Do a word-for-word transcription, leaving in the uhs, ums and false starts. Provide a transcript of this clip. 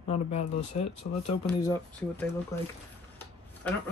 Not a bad little set. So let's open these up, see what they look like. I don't